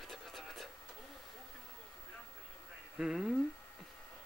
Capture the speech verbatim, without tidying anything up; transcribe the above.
うん。